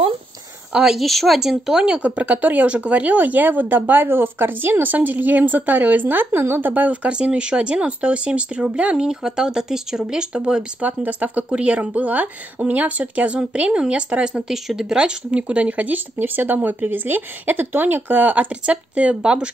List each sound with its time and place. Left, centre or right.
0.9 s speech: centre
2.0 s a woman's voice: right
10.8 s a woman's voice: right
14.5 s a woman's voice: centre; by 16.0 s right
16.2 s speech: right
18.5 s a woman's voice: right